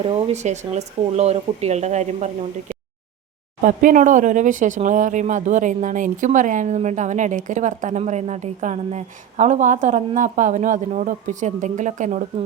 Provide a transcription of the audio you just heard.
ഓരോ വിശേഷങ്ങൾ, സ്കൂളിലെ ഓരോ കുട്ടികളുടെ കാര്യം പറഞ്ഞുകൊണ്ടിരിക്കുക. പപ്പി എന്നോട് ഓരോരോ വിശേഷങ്ങൾ പറയുമ്പോൾ അത് പറയുന്നതാണ് എനിക്കും പറയാനൊന്നും വേണ്ട. അവൻ ഇടയ്ക്കൊരു വർത്തമാനം പറയുന്നതായിട്ട് ഈ കാണുന്നത്. അവൾ വാ തുറന്നാൽ അപ്പോൾ അവനും അതിനോടൊപ്പിച്ച് എന്തെങ്കിലുമൊക്കെ എന്നോട്.